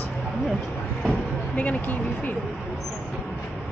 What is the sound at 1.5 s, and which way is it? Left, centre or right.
Speech, left.